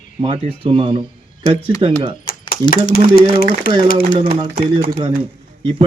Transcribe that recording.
మాటిస్తున్నాను. ఖచ్చితంగా ఇంతకుముందు ఏ వ్యవస్థ ఎలా ఉండదో నాకు తెలియదు, కానీ.